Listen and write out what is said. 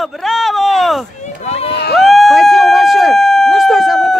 Браво! Спасибо большое. Ну что ж, а мы